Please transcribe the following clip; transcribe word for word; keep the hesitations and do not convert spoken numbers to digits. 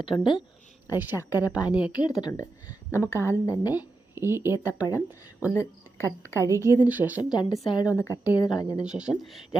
എടുത്തിട്ടുണ്ട്, അത് ശർക്കര പാനിയൊക്കെ എടുത്തിട്ടുണ്ട്. നമുക്കാദ്യം തന്നെ ഈ ഏത്തപ്പഴം ഒന്ന് കട്ട് കഴുകിയതിന് ശേഷം രണ്ട് സൈഡും ഒന്ന് കട്ട് ചെയ്ത് കളഞ്ഞതിന് ശേഷം.